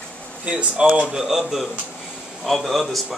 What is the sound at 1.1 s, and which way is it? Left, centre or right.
Speech, centre.